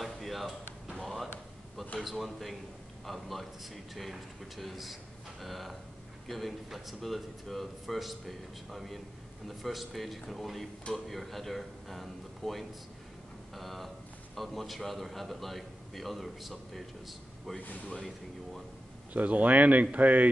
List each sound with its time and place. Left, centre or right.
0.0 s a sound: centre
2.0 s a man's voice: centre
19.1 s speech: right